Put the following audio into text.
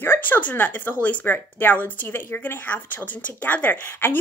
Your children, that if the Holy Spirit downloads to you that you're going to have children together, and you